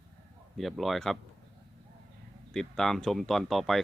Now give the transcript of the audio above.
เรียบร้อยครับ ติดตามชมตอนต่อไป